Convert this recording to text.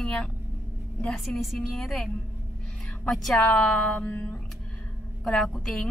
Yang dah sini-sini tu kan. Macam kalau aku tengok.